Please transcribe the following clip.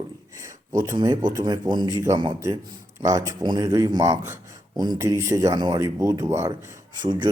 প্রথমে পঞ্জিকা মতে আজ 15ই মাঘ 29শে জানুয়ারি বুধবার সূর্য।